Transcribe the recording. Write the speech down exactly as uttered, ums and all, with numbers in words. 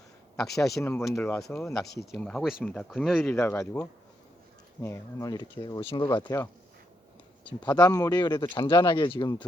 낚시하시는 분들 와서 낚시 지금 하고 있습니다. 금요일이라 가지고 예, 오늘 이렇게 오신 것 같아요. 지금 바닷물이 그래도 잔잔하게 지금.